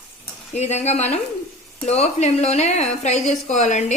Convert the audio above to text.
ఈ విధంగా మనం లో ఫ్లేమ్లోనే ఫ్రై చేసుకోవాలండి.